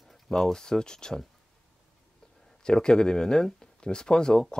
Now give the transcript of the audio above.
마우스 추천. 자, 이렇게 하게 되면은 지금 스폰서.